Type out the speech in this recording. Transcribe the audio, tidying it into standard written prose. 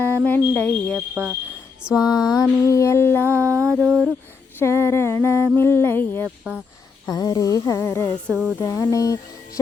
ശരണമെണ്ടയ്യപ്പ, സ്വാമിയല്ലാതൊരു ശരണമില്ലയ്യപ്പ. ഹരിഹരസുതനേ.